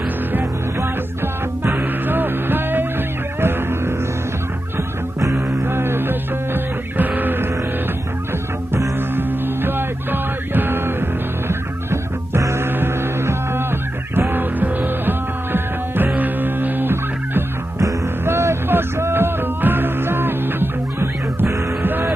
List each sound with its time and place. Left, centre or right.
1.2 s music: right
5.2 s music: right
5.6 s music: right
9.1 s music: right